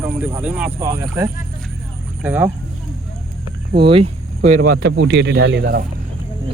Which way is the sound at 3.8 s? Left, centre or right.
Right.